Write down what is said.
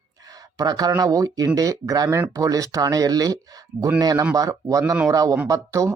ಪ್ರಕರಣವು ಇಂಡಿ ಗ್ರಾಮೀಣ ಪೊಲೀಸ್ ಠಾಣೆಯಲ್ಲಿ ಗುನ್ನೆ ನಂಬರ್ 109.